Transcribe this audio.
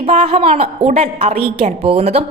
വിവാഹമാണ് ഉടൻ അറിയിക്കാൻ പോകുന്നതും.